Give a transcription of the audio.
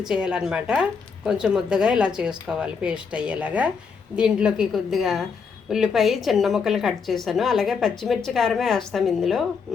చేయాలన్నమాట. కొంచెం ముద్దగా ఇలా చేసుకోవాలి పేస్ట్ అయ్యేలాగా. దీంట్లోకి కొద్దిగా ఉల్లిపాయ చిన్న ముక్కలు కట్ చేశాను. అలాగే పచ్చిమిర్చి కారమే వేస్తాం ఇందులో.